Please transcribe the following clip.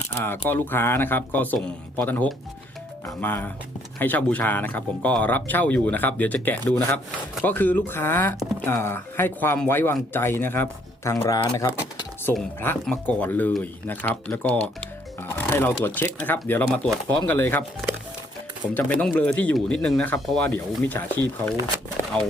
ก็ลูกค้านะครับก็ส่งพ่อท่านฮก มาให้เช่าบูชานะครับ ผมก็รับเช่าอยู่นะครับ เดี๋ยวจะแกะดูนะครับ ก็คือลูกค้า ให้ความไว้วางใจนะครับ ทางร้านนะครับ ส่งพระมาก่อนเลยนะครับ แล้วก็ ให้เราตรวจเช็คนะครับ เดี๋ยวเรามาตรวจพร้อมกันเลยครับ ผมจำเป็นต้องเบลอที่อยู่นิดนึงนะครับ เพราะว่าเดี๋ยวมิจฉาชีพเขาเอา